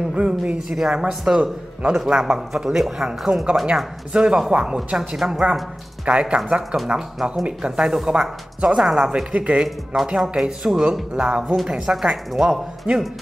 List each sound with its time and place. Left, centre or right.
0.1 s speech: right
0.6 s a man's voice: centre
6.0 s speech: right
7.8 s a man's voice: centre
9.0 s speech: right
10.0 s a man's voice: centre
12.3 s a man's voice: centre
12.9 s a man's voice: centre